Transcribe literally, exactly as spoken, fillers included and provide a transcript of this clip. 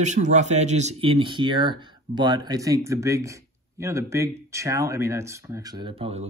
There's some rough edges in here, but I think the big, you know, the big challenge, I mean, that's actually, that probably looks